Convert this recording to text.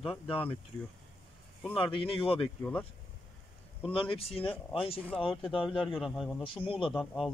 Devam ettiriyor. Bunlar da yine yuva bekliyorlar. Bunların hepsi yine aynı şekilde ağır tedaviler gören hayvanlar. Şu Muğla'dan aldım.